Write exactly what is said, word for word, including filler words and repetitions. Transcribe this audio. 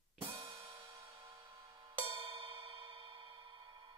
(no speech)